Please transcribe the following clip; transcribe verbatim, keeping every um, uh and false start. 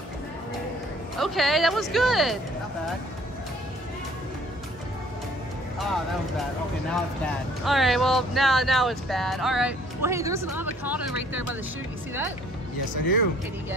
Okay, that was good. Not bad. Ah, oh, that was bad. Okay, now it's bad. All right, well, now, now it's bad. All right. Well, hey, there's an avocado right there by the chute. You see that? Yes, I do. Can you get